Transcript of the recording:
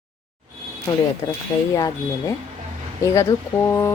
ನೋಡಿ, ಆ ಥರ ಫ್ರೈ ಆದಮೇಲೆ ಈಗ ಅದು.